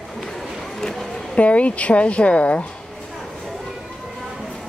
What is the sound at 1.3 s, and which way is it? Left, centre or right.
A woman's voice, left.